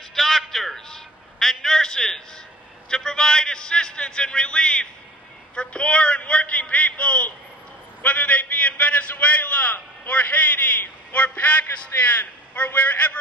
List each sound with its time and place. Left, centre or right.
0.1 s a man's voice: centre; by 13.2 s left